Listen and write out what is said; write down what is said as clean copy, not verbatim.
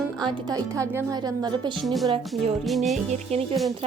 Adeta İtalyan hayranları peşini bırakmıyor. Yine yepyeni görüntüler.